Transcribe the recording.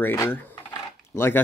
Like I